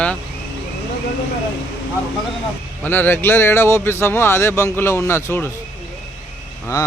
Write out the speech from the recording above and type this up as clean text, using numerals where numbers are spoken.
మన రెగ్యులర్ ఏడా పోపిస్తామో అదే బంకులో ఉన్నా చూడు.